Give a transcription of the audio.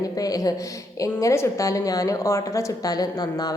ഇനിയിപ്പോൾ എങ്ങനെ ചുട്ടാലും ഞാൻ ഓട്ടട ചുട്ടാലും നന്നാവും.